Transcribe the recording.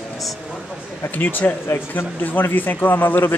Can you tell? Like, does one of you think, oh, I'm a little bit